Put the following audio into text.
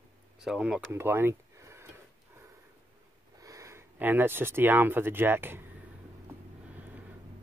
So I'm not complaining. And that's just the arm for the jack.